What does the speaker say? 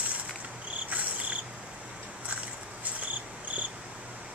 (no speech)